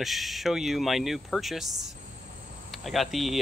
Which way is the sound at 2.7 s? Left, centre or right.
Centre.